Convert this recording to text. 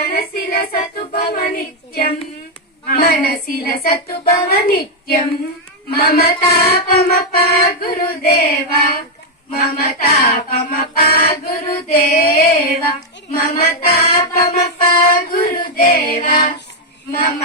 మనసి లసతు భవ నిత్యం, మనసి లసతు భవ నిత్యం. మమ తాపమపా గురుదేవ, మమ తాపమపా గురుదేవ, మమ తాపమపా గురుదేవ, మమ.